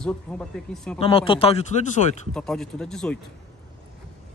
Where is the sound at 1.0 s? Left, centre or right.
Centre.